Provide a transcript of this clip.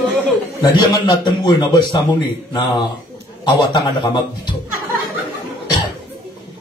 Na di angkanan a tmbowan na basta moni na awatangan ka magboto.